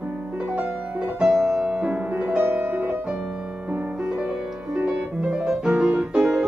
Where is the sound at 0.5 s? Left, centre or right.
Centre.